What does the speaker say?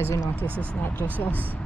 As you notice, it's not just us.